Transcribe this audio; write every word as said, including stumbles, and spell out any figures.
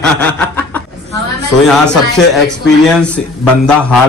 सो यहाँ सबसे एक्सपीरियंस बंदा हार।